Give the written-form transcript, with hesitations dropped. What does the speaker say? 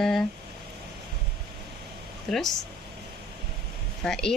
Terus fa.